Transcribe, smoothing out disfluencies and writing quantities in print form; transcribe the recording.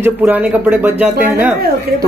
जो पुराने कपड़े बच जाते हैं ना, तो।